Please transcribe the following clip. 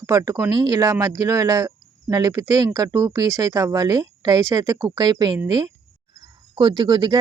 పట్టుకొని ఇలా మధ్యలో ఇలా నలిపితే ఇంకా 2 పీస్ అయితే అవ్వాలి. రైస్ అయితే కుక్ అయిపోయింది. కొద్ది కొద్దిగా.